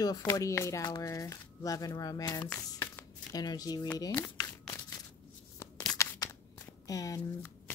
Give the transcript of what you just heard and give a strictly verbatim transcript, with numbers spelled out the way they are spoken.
Do a forty-eight hour love and romance energy reading. And